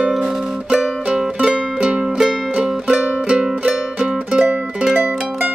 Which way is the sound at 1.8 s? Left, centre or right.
Right.